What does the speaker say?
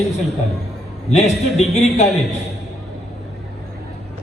College, next degree college.